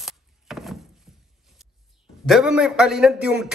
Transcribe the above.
دابا ما يبقى لينا نديهم.